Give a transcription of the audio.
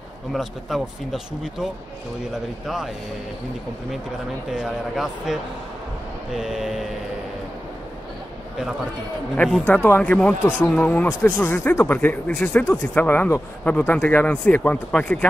Non me l'aspettavo fin da subito, devo dire la verità, e quindi complimenti veramente alle ragazze per la partita. Quindi hai puntato anche molto su uno stesso sestetto, perché il sestetto ti stava dando proprio tante garanzie, qualche